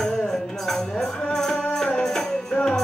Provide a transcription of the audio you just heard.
Nanak.